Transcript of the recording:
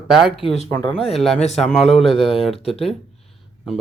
Bag use பண்ணுறோன்னா எல்லாமே சம அளவில் இதை எடுத்துகிட்டு நம்ம.